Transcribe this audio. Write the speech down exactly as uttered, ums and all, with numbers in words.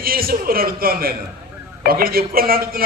చేసావు అని అడుగుతున్నాను నేను. ఒకటి చెప్పని అడుగుతున్నాను.